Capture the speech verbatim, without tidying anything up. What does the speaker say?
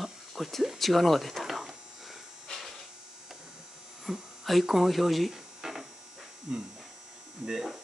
こっち違うのが出たな。アイコンを表示。うん。で。